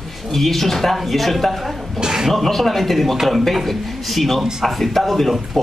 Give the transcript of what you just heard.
Y eso está no solamente demostrado en paper, sino aceptado de los